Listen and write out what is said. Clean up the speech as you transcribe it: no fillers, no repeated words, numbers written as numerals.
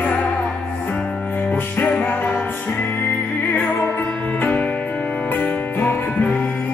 Už nemám síl, tak.